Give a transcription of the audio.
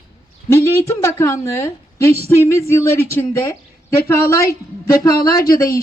Milli Eğitim Bakanlığı geçtiğimiz yıllar içinde defalarca.